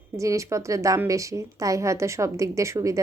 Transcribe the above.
জিনিসপত্রের দাম বেশি, তাই হয়তো সব দিক দিয়ে সুবিধা।